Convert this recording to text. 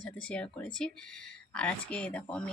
সাথে শেয়ার করেছি। আর আজকে দেখো আমি।